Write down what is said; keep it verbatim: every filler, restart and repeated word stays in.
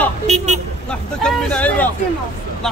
الله يحفظك أمي نعيمه.